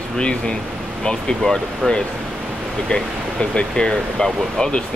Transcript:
Reason most people are depressed is because they care about what others think.